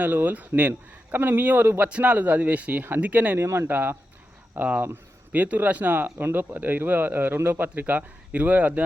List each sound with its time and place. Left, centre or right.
0.0 s speech: right
3.3 s speech: right
3.7 s speech: right